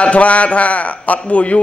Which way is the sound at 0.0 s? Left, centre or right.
Left.